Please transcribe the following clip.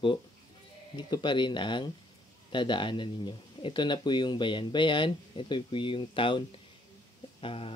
Po, dito pa rin ang dadaanan ninyo. Ito na po yung Bayan-Bayan. Ito po yung town.